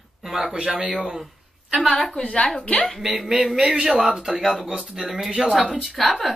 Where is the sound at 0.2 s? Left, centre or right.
Centre.